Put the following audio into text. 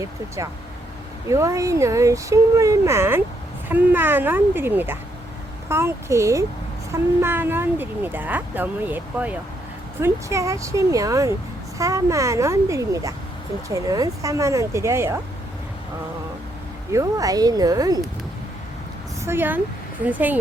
예쁘죠? 이 아이는 식물만 3만원 드립니다. 펑킨 3만원 드립니다. 너무 예뻐요. 분채하시면 4만원 드립니다. 분채는 4만원 드려요. 요 아이는 수연 군생.